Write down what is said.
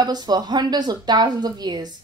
For hundreds of thousands of years.